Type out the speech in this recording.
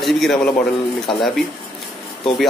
GB की RAM वाला model निकाला है अभी। तो अभी।